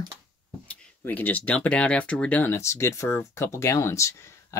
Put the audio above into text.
We can just dump it out after we're done. That's good for a couple gallons.